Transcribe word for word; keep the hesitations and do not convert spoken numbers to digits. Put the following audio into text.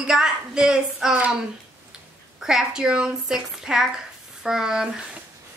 We got this um, craft your own six pack from